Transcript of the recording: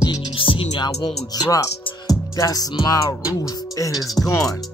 You see me, I won't drop. That's my roof, it is gone.